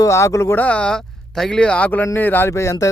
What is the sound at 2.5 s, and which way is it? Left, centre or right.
Speech, left.